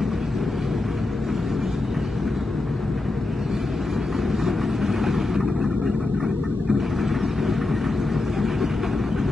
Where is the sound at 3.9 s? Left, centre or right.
Centre.